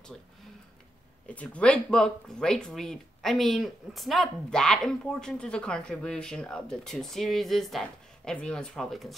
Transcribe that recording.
It's a great book, great read. I mean, it's not that important to the contribution of the two series that everyone's probably concerned.